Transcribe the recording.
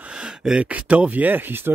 Kto wie, historia.